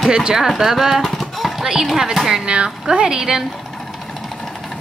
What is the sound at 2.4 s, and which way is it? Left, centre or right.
Speech, right.